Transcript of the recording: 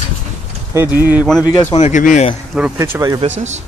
Hey, do you one of you guys want to give me a little pitch about your business?